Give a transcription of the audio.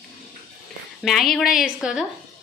Maggi కూడా చేసుకోదు.